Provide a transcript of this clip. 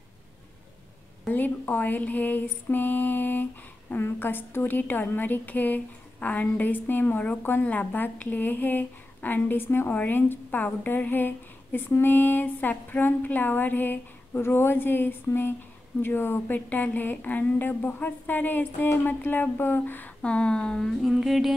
Olive oil है, इसमें कस्तूरी turmeric है एंड इसमें मोरक्कन लावा क्ले है एंड इसमें ऑरेंज पाउडर है, इसमें सैफरन फ्लावर है, रोज है इसमें जो पेटल है एंड बहुत सारे ऐसे मतलब इंग्रेडिएंट।